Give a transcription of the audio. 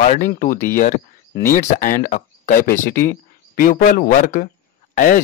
According to their needs and capacity, people work as